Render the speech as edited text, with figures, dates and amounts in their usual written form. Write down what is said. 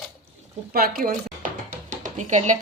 ಉಪ್ಪು ಹಾಕಿ ಒಂದು ಈ ಕಡಲೆ.